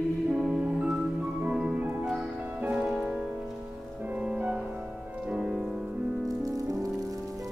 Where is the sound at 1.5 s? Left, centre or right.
Centre.